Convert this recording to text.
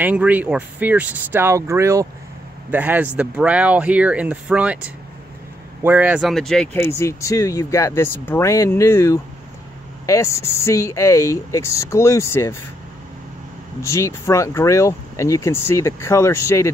Angry or fierce style grille that has the brow here in the front. Whereas on the JKZ2, you've got this brand new SCA exclusive Jeep front grille, and you can see the color shaded.